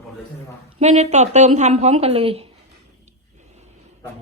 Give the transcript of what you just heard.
หมดเลยใช่ไหมครับ ไม่ได้ต่อเติมทำพร้อมกันเลย